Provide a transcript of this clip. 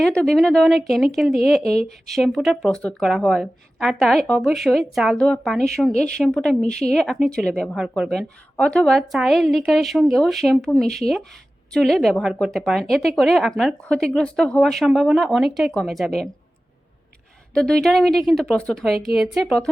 যেহেতু বিভিন্ন ধরনের কেমিক্যাল দিয়ে এই শ্যাম্পুটা প্রস্তুত করা হয়, আর তাই অবশ্যই চাল ধোয়া পানির সঙ্গে শ্যাম্পুটা মিশিয়ে আপনি চুলে ব্যবহার করবেন, অথবা চায়ের লিকারের সঙ্গেও শ্যাম্পু মিশিয়ে চুলে ব্যবহার করতে পারেন। এতে করে আপনার ক্ষতিগ্রস্ত হওয়ার সম্ভাবনা অনেকটাই কমে যাবে। তো দুইটা রেমেডি কিন্তু প্রস্তুত হয়ে গিয়েছে। প্রথম